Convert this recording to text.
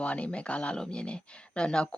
နေမဲ့ကာလလို့မြင်တယ်။အဲ့တော့နောက်